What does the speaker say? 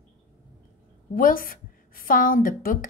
Wilf found the book.